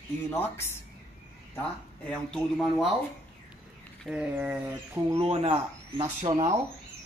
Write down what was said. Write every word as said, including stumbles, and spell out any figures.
Em inox, tá? É um toldo manual, é, com lona nacional.